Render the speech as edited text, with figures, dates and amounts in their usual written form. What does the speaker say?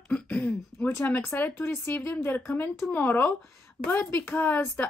Which I'm excited to receive them. They're coming tomorrow, but because the